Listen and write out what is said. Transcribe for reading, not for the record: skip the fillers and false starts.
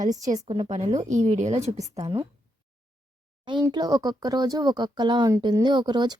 కలిసి చేసుకున్న పనులు ఈ వీడియోలో చూపిస్తాను. మా ఇంట్లో ఒక్కొక్క రోజు ఒక్కొక్కలా ఉంటుంది. ఒకరోజు.